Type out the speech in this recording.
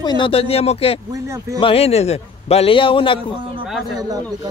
Y no teníamos que... Imagínense, valía una...